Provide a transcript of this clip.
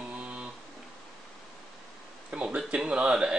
Cái mục đích chính của nó là để.